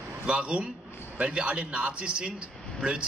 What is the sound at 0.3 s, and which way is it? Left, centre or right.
Speech, right.